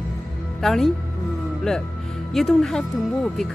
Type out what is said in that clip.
Darling, look, you don't have to move because.